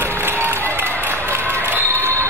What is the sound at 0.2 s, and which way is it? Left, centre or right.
Applause, right.